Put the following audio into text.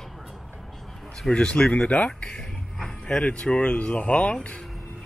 So we're just leaving the dock, headed towards the haulout.